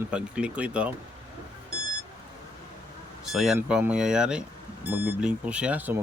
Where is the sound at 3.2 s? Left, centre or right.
Centre.